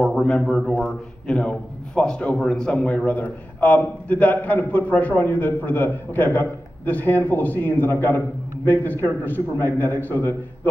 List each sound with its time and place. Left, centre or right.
0.0 s a man's voice: centre; by 10.7 s left